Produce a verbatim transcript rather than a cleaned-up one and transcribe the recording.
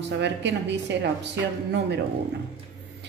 Vamos a ver qué nos dice la opción número uno.